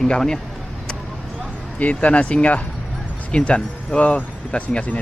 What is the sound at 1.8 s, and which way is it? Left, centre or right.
Speech, left.